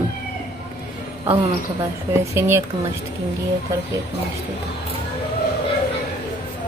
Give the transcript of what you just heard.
Alana kadar şöyle seni yakınlaştırayım, diğer tarafı yakınlaştırdım.